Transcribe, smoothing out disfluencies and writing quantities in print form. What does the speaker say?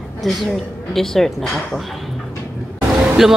Dessert na ako.